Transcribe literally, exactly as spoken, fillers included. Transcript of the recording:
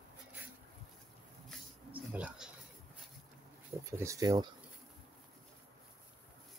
Let's have a look. Look for this field.